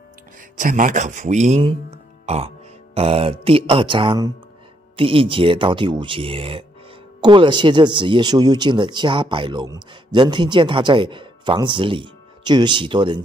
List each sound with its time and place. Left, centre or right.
0.6 s speech: right